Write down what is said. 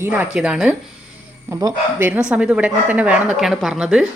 ആക്കിയതാണ്. അപ്പോൾ വരുന്ന സമയത്ത് ഇവിടെ അങ്ങനെ തന്നെ വേണമെന്നൊക്കെയാണ് പറഞ്ഞത്.